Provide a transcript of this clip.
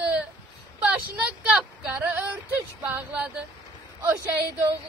Başına qapqara örtük bağladı. O şəhid oğlu.